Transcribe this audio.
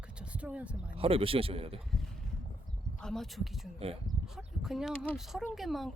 그쵸, 스트로크 연습 많이. 하루에 몇 시간씩 해야 돼요? 아마추어 기준으로. 네. 하루 그냥 한 30개만.